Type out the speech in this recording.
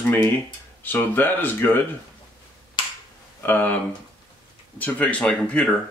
Me, so that is good to fix my computer.